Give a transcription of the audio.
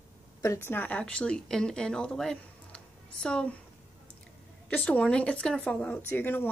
But it's not actually in all the way. So, just a warning, it's gonna fall out, so you're gonna want